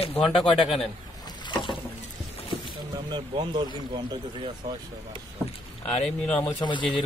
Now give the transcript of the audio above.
ঘন্টা কয় টাকা নেন? আপনার বন্ধর দিন ঘন্টা হইতেছে 600-500। আর এমনি নর্মাল সময় যে।